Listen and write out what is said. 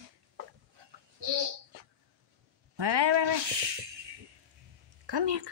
Wait, wait, wait. Come here.